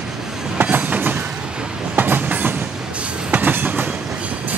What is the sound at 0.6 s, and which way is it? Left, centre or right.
Train, right.